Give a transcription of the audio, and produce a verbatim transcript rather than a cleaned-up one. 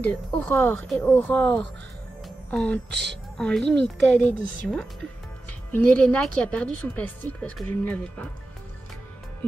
De Aurore et Aurore en, en limited edition. Une Elena qui a perdu son plastique parce que je ne l'avais pas.